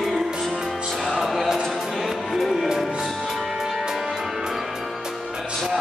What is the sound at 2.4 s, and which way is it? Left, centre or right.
Music, centre.